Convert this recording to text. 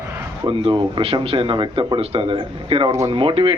ಒಂದು ಪ್ರಶಂಸೆಯನ್ನು ವ್ಯಕ್ತಪಡಿಸ್ತಾ ಇದ್ದಾರೆ. ಯಾಕೆಂದ್ರೆ ಅವ್ರಿಗೊಂದು ಮೋಟಿವೇಟ್.